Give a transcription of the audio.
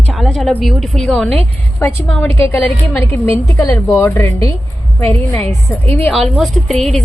చాలా చాలా బ్యూటిఫుల్ గా ఉన్నాయి. పచ్చి మామిడికాయ కలర్ కి మనకి మెంతి కలర్ బార్డర్ అండి. Very nice. ఇవి ఆల్మోస్ట్ 3.